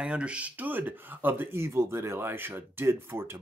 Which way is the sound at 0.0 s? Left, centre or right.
Centre.